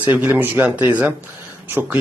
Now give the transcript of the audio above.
Sevgili Müjgan teyzem çok.